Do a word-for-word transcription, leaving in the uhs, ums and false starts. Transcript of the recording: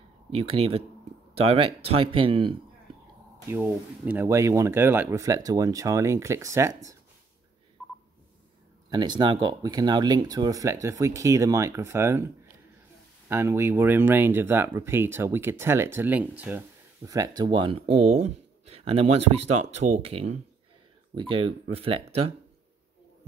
You can either direct type in your, you know, where you want to go, like reflector one Charlie, and click set. And it's now got, we can now link to a reflector. If we key the microphone and we were in range of that repeater, we could tell it to link to reflector one, or, and then once we start talking, we go reflector.